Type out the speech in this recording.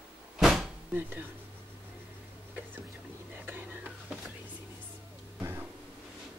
That down, because we don't need that kind of craziness.